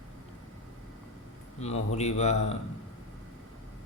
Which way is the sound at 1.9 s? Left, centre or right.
Centre.